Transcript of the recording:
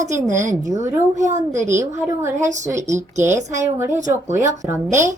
사진은 유료 회원들이 활용을 할 수 있게 사용을 해줬고요. 그런데